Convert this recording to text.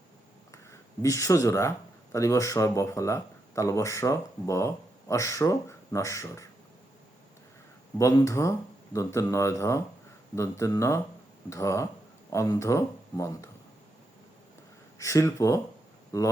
বিশ্বজোড়া তালিবস্য বফলা তালবস্য ব অশ্ব নশ্বর। বন্ধ দন্তের নয় ধ দন্তের ন ধ অন্ধ মন্ধ। শিল্প।